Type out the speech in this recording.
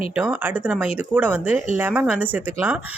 பண்ணிட்டோம். அடுத்து நம்ம இது கூட வந்து லெமன் வந்து சேர்த்துக்கலாம்.